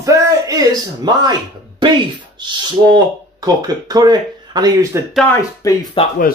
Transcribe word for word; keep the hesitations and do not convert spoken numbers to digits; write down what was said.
There is my beef slow cooker curry, and I used the diced beef that was.